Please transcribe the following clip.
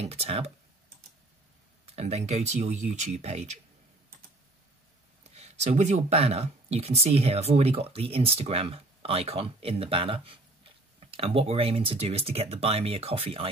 Tab and then go to your YouTube page. So with your banner, you can see here I've already got the Instagram icon in the banner, and what we're aiming to do is to get the Buy Me a Coffee